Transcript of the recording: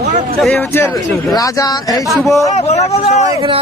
এই হচ্ছে রাজা, এই শুভ, সবাই এখানে।